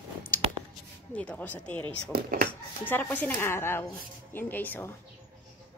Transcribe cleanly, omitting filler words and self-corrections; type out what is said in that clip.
Dito ako sa terrace ko, guys. Ang sarap kasi ng araw. Yan guys, oh.